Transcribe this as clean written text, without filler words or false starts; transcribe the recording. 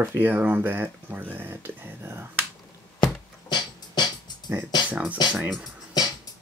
If you have it on that or that, it sounds the same.